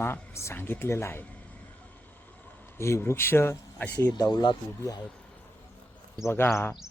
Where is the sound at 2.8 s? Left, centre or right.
Left.